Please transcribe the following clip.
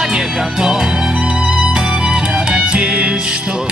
Не готов. Я надеюсь, что.